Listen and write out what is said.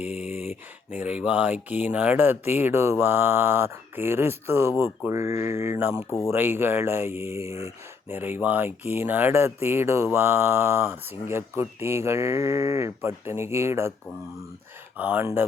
நிறைவாக்கி நடத்திடுவார். கிறிஸ்துவுக்குள் நம் குறைகளையே நிறைவாக்கி நடத்திடுவார். சிங்கக்குட்டிகள் பட்டினி கிடக்கும். ஆண்டவர்.